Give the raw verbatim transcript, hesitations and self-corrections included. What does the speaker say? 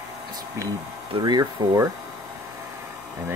Speed three or four. And